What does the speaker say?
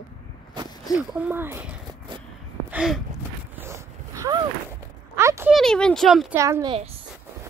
Oh my. How? I can't even jump down this.